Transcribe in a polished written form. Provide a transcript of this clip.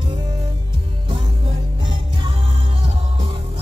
Cuando el pecado.